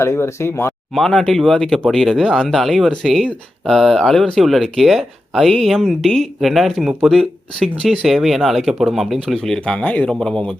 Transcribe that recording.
அலைவரிசை மாநாட்டில் விவாதிக்கப்படுகிறது. அந்த அலைவரிசையை உள்ளடக்கிய IMD 2030 6G சேவை என அழைக்கப்படும் அப்படின்னு சொல்லியிருக்காங்க. இது ரொம்ப ரொம்ப முக்கியம்.